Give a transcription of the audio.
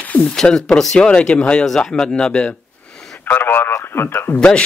چەند پرسیارێکم هەیە زەحمەت نەبێ. فەرموو لە خزمەتم.